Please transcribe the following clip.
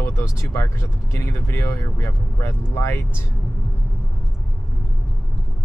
With those two bikers at the beginning of the video, here we have a red light.